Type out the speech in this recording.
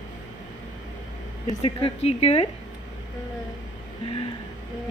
Is the cookie good?